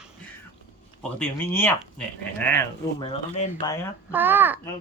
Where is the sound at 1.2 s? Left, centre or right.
Centre.